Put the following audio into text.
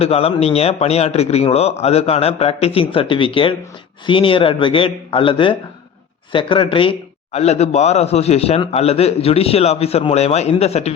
காலம் நீங்கள் பணியாற்றிருக்கிறீங்களோ அதற்கான practising certificate, senior advocate அல்லது செக்ரட்டரி அல்லது பார் அசோசியேஷன் அல்லது ஜுடிஷியல் ஆஃபீஸர் மூலயமா இந்த.